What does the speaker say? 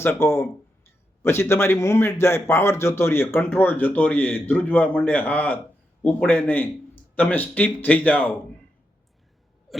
શકો. પછી તમારી મુવમેન્ટ જાય, પાવર જતો રહે, કંટ્રોલ જતો રહે, ધ્રુજવા માંડે હાથ, ઉપડે નહીં, તમે સ્ટીફ થઈ જાઓ.